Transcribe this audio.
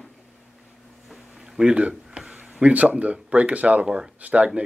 We need something to break us out of our stagnation.